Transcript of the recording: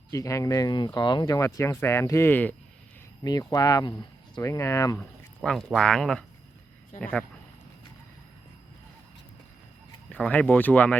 อีกแห่งหนึ่งของจังหวัดเชียงแสนที่ มีความสวยงามกว้างขวางเนาะ นะครับ เขาให้โบชัวมา